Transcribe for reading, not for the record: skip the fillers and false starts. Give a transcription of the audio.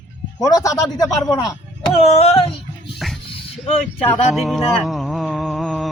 কোনো চাঁদা দিতে পারবো না। ওই ওই চাঁদা দিবি না।